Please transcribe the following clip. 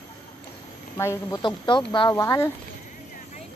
May butugtog, bawal.